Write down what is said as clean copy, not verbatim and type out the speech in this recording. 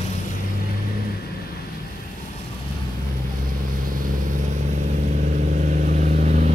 (no speech)